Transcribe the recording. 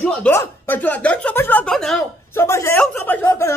Bajulador? Bajulador? Eu não sou bajulador, não. Eu não sou bajulador, não.